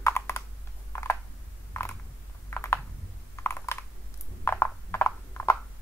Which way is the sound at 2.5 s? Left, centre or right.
Left.